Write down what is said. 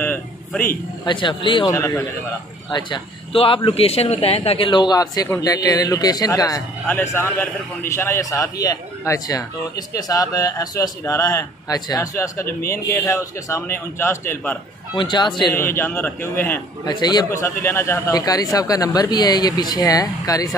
Free. अच्छा, free home delivery. अच्छा, तो आप लोकेशन बताएं ताकि लोग आपसे कांटेक्ट करें। लोकेशन कहाँ है? अल एहसान वेलफेयर फाउंडेशन है, ये साथ ही है। अच्छा। तो इसके साथ SOS इदारा है। अच्छा। SOS का जो मेन गेट है उसके सामने 49 टेल पर। 49 टेल पर ये जानवर रखे हुए हैं। अच्छा, ये कोई साथी लेना चाहता हो। ये कारी साहब का नंबर भी है, ये पीछे है कारी साहब।